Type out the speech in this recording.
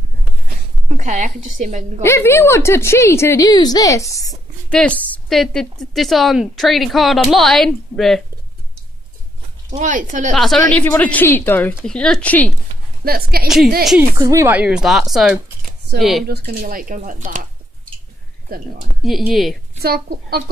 Okay, I can just see Megan If you want to cheat and use this on trading card online, yeah. Right, so let's. That's only if you want to cheat though. If you're a cheat. Let's get into this. Cheat, because we might use that. So yeah. I'm just gonna go like that. Don't know why. Yeah. So I've